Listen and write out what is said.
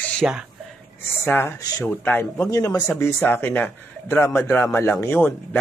Siya sa Showtime. Huwag niyo naman sabihin sa akin na drama-drama lang yun.